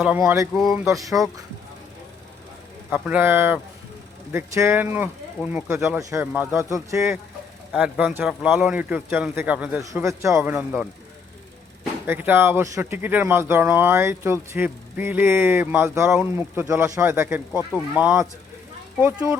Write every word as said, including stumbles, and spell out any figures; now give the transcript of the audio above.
আসসালামু আলাইকুম দর্শক, আপনারা দেখছেন উন্মুক্ত জলাশয়ে মাছ ধরা চলছে। Adventure of Lalon YouTube channel থেকে আপনাদের শুভেচ্ছা অভিনন্দন। এটা অবশ্য টিকিটের মাছ ধরা নয়, চলছে বিলে মাছ ধরা, উন্মুক্ত জলাশয়। দেখেন কত মাছ, প্রচুর।